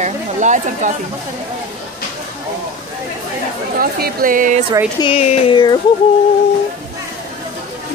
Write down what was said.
Lots of coffee. Coffee place right here. Woohoo!